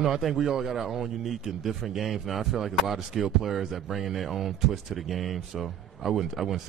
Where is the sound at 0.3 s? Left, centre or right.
Centre.